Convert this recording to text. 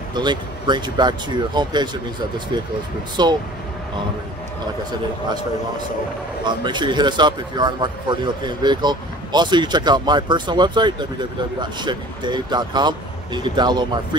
The link brings you back to your homepage. That means that this vehicle has been sold. Like I said, it didn't last very long, so make sure you hit us up if you are in the market for a new or pre-owned vehicle. Also, you can check out my personal website, www.chevydave.com, and you can download my free